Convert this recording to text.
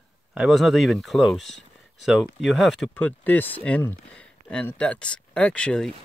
I was not even close. So you have to put this in, and that's actually